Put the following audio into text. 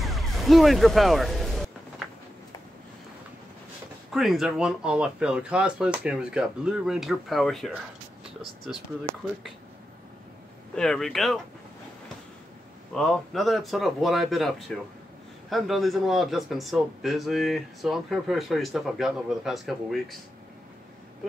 Blue Ranger power! Greetings everyone, all my fellow cosplayers. We've got Blue Ranger power here. Just this really quick. There we go. Well, another episode of what I've been up to. Haven't done these in a while, just been so busy. So I'm going to show you stuff I've gotten over the past couple weeks. But